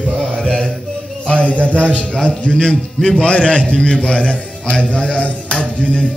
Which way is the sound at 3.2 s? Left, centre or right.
Left.